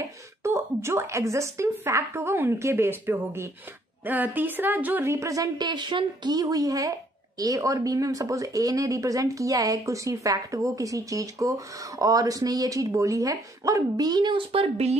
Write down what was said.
तो जो existing fact होगा उनके बेस पे होगी। तीसरा, जो रिप्रेजेंटेशन की हुई है ए और बी में, सपोज ए ने रिप्रेजेंट किया है किसी फैक्ट को, किसी चीज को, और उसने ये चीज बोली है और बी ने उस पर बिलीव।